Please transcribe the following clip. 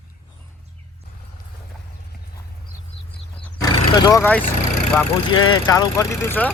તો જો ગાઈસ, વાઘુજીએ ચાલુ કરી દીધું છે.